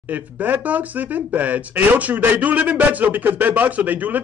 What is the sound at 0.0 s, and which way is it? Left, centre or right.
Speech, right.